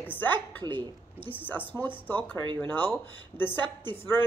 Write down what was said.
Exactly. This is a smooth talker, you know. Deceptive.